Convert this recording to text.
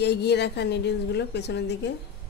এগিয়ে রাখা নিডলসগুলো পেছনের দিকে।